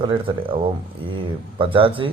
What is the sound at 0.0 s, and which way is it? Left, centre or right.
Speech, right.